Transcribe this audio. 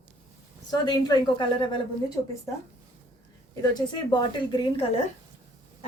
So దీంట్లో ఇంకో colour available ఉంది, చూపిస్తా. ఇది వచ్చేసి bottle green colour.